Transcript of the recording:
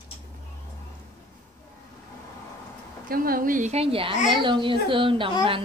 Cảm ơn quý vị khán giả đã luôn yêu thương đồng hành.